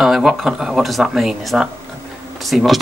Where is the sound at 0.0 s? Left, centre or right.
Centre.